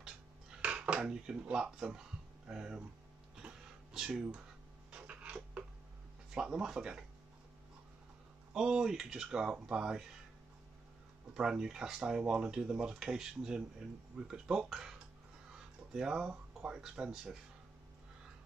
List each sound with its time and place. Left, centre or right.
0.0 s speech: centre
3.3 s a sound: centre
6.3 s speech: centre
8.5 s speech: centre
11.3 s speech: centre